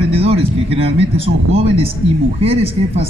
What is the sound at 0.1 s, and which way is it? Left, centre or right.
A man's voice, centre.